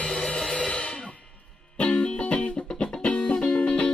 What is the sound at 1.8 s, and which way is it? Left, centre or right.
Music, left.